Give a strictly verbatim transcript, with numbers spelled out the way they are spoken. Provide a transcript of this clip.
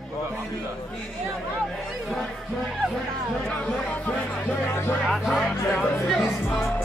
Drink, drink, drink, drink, drink, drink, drink, drink, drink.